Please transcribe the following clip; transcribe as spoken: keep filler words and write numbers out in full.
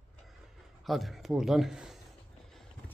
Hadi buradan.